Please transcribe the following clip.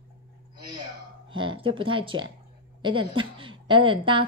Hair. 嘿，就不太卷，有点大，有点大。